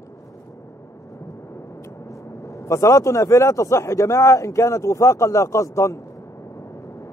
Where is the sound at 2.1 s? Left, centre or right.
Left.